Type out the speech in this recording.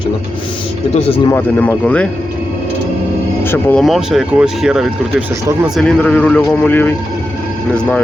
Відоси знімати нема коли. Ще поламався, якогось хера відкрутився шток на циліндрові рульовому лівий. Не знаю.